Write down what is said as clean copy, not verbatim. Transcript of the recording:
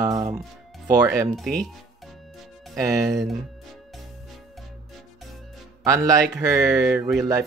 4MT. And unlike her real life